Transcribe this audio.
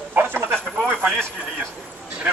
Бачимо теж типовий поліський ліс.